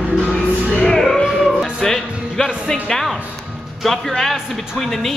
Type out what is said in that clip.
That's it. You got to sink down. Drop your ass in between the knees.